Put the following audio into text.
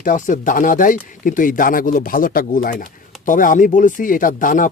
এটা হচ্ছে দানা দেয়, কিন্তু এই দানাগুলো ভালোটা গুলায় না। তবে আমি বলেছি এটা দানা।